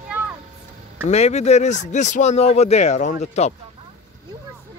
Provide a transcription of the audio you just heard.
Maybe there is this one over there on the top.